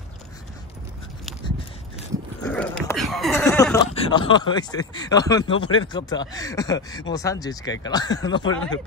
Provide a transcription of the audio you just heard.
登れなかった。もう30近いから登れなかった。